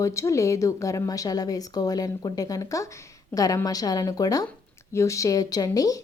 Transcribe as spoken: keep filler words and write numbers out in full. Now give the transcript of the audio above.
లేదు గరం మసాలా వేసుకోవాలి అనుకుంటే కనుక గరం మసాలాను కూడా యూస్ చేయొచ్చండి.